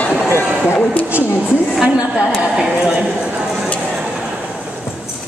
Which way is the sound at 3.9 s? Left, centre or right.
Centre.